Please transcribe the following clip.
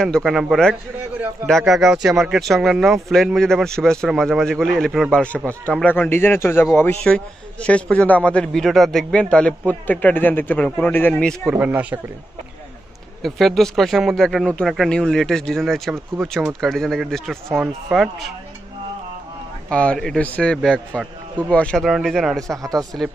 দোকান নম্বর 1, ঢাকা গাউছিয়া মার্কেট সংলগ্ন প্লেন মসজিদ এবং সুভাষচন্দ্র মাঝামাঝি গলি, এলিফেন্ট রোড 1205। তো আমরা এখন ডিজাইনে চলে যাব। অবশ্যই শেষ পর্যন্ত আমাদের ভিডিওটা দেখবেন, তাহলে প্রত্যেকটা ডিজাইন দেখতে পারবেন, কোনো ডিজাইন মিস করবেন না আশা করি। তো ফেরদৌস কালেকশনের মধ্যে একটা নতুন একটা new latest design আছে, আমার খুব চমৎকার ডিজাইন। একটা ড্রেসটার ফ্রন্ট পার্ট আর এটা হচ্ছে ব্যাক পার্ট, খুব অসাধারণ ডিজাইন। আর হচ্ছে হাতার স্লিপ।